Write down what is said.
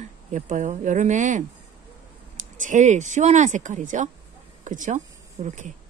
예뻐요. 여름에 제일 시원한 색깔이죠. 그쵸? 이렇게.